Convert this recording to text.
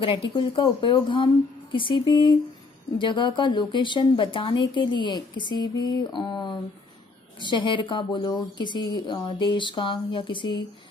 ग्रेटिकुल का उपयोग हम किसी भी जगह का लोकेशन बताने के लिए, किसी भी शहर का बोलो, किसी देश का या किसी